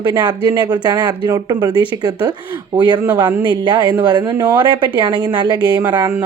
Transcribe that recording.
പിന്നെ അർജുനെ കുറിച്ചാണ്, അർജുൻ ഒട്ടും പ്രതീക്ഷയ്ക്കൊത്ത് ഉയർന്നു വന്നില്ല എന്ന് പറയുന്നു. നോറയെ പറ്റിയാണെങ്കിൽ നല്ല ഗെയിമറാണെന്ന്.